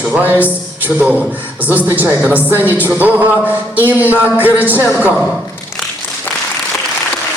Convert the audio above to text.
Почуваюсь чудово. Зустрічайте на сцені чудова Інна Кириченко.